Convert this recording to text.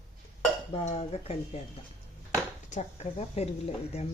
బాగా కలిపేద్దాం. చక్కగా పెరుగులో ఇది.